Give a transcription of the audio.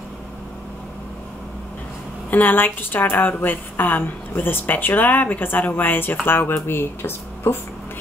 And I like to start out with a spatula because otherwise your flour will be just poof.